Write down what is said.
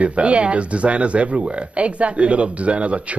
That. I mean, there's designers everywhere. Exactly. A lot of designers are